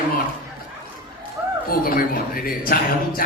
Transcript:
หมดพูดกันไปหมดไอ้นี่ ใช่ครับลูกจ้าง